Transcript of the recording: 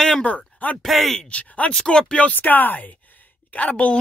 Lambert, on Page, on Scorpio Sky. You gotta believe.